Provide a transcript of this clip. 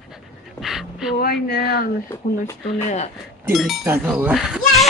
怖いね、あの人、この人ね。出てきたぞ。